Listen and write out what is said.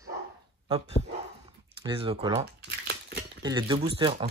Hop, les autocollants. Et les deux boosters en